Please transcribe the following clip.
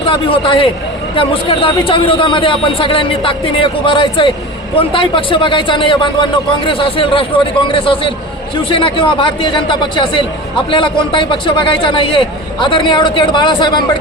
दाबी होत आहे. त्या मुस्कटदाबीच्या विरोधामध्ये आपण सगळ्यांनी ताकदीने एक उभं राहायचंय. कोणताही पक्ष बघायचा नाही बांधवांनो. काँग्रेस असेल, राष्ट्रवादी काँग्रेस असेल, शिवसेना किंवा भारतीय जनता पक्ष असेल, आपल्याला कोणताही पक्ष बघायचा नाहीये. आदरणीय ॲडव्होकेट बाळासाहेब आंबेडकर.